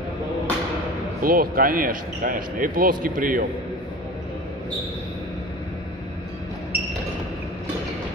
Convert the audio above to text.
Конечно, конечно. И плоский прием.